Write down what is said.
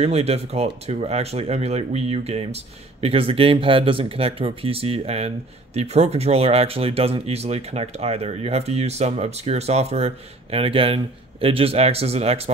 Extremely difficult to actually emulate Wii U games because the gamepad doesn't connect to a PC and the Pro Controller actually doesn't easily connect either. You have to use some obscure software, and again, it just acts as an Xbox.